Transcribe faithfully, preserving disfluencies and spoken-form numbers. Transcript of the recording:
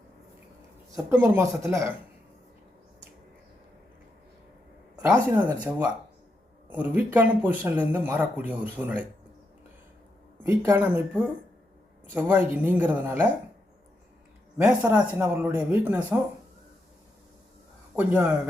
September மாதத்தில் ராசிநாதன் செவ்வாய் ஒரு வீக்கான பொசிஷன்லேருந்து மாறக்கூடிய ஒரு சூழ்நிலை. வீக்கான அமைப்பு செவ்வாய்க்கு நீங்கிறதுனால மேசராசினவர்களுடைய வீக்னஸும் கொஞ்சம்.